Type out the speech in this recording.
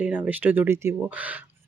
ನಾವೆಷ್ಟು ದುಡಿತೀವೋ.